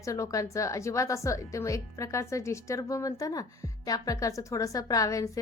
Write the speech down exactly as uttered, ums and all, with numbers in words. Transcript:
लोकांचं अजिबात असं ते एक प्रकारचं डिस्टर्ब म्हणतं ना, त्या प्रकारचं थोडंसं प्रायव्हसी.